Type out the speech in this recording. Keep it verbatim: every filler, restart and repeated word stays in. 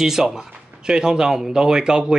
洗手嘛，所以通常我们都会高规。